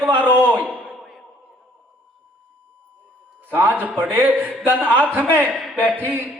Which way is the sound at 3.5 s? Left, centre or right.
Right.